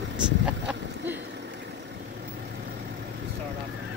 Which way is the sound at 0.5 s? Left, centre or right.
Centre.